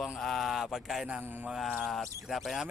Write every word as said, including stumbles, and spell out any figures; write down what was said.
Ang ah, pagkain ng mga tinapay namin.